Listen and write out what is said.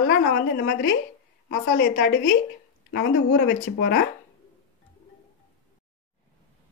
நல்லா நான் வந்து இந்த மாதிரி மசாலையை தடவி நான் வந்து ஊற வச்சு போகிறேன்.